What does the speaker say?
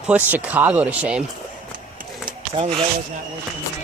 Puts Chicago to shame. Tell me that was not working.